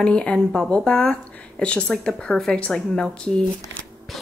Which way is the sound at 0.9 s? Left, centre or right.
Centre.